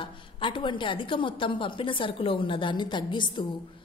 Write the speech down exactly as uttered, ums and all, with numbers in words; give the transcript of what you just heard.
అటువంటి అధిక మొత్తం పంపిన సరుకులో ఉన్నదాన్ని తగ్గిస్తూ.